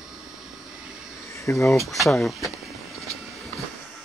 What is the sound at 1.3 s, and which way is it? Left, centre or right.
Cricket, left.